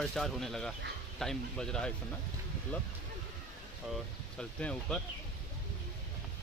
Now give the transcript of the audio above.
4:30 होने लगा, टाइम बज रहा है इस समय मतलब। और चलते हैं ऊपर।